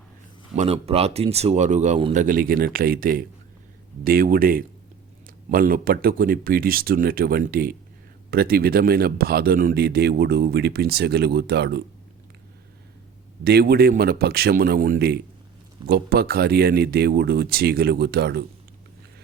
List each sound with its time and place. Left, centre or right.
0.5 s speech: right
2.2 s speech: right
13.4 s speech: right